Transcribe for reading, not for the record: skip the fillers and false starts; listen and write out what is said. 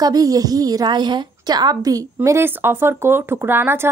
का भी यही राय है। क्या आप भी मेरे इस ऑफर को ठुकराना चाहते?